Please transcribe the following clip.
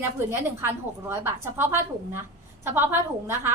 นะผืนนี้1,600 บาท เฉพาะผ้าถุงนะ เฉพาะผ้าถุงนะคะ